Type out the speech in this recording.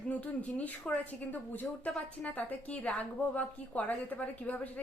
নতুন জিনিস করেছি, কিন্তু বুঝে উঠতে পারছি না তাতে কি রাখবো বা কি করা যেতে পারে, কিভাবে সেটা।